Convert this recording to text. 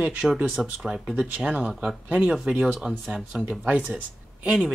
Make sure to subscribe to the channel. I've got plenty of videos on Samsung devices. Anyway,